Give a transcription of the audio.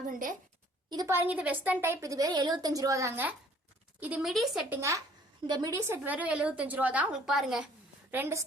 உண்டு. இது பாருங்க, இது வெஸ்டர்ன் டைப். இது வெறும் 75 ரூபா தாங்க. இது மிடி செட்டுங்க. இந்த மிடி செட் வெறும் 75 ரூபா தான் உங்களுக்கு. பாருங்க, ரெண்டு.